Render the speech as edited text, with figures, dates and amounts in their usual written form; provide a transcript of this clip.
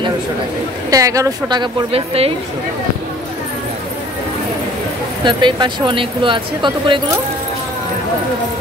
এটা 1100 টাকা পড়বে সেট। তারপরে এই পাশে অনেকগুলো আছে, কত করে এগুলো?